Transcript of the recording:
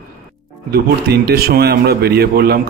দুপুর 3টের সময় আমরা বেরিয়ে পড়লাম।